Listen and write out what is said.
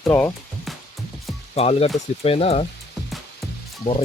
కాలు గట్ట స్లిప్ అయినా బుర్ర.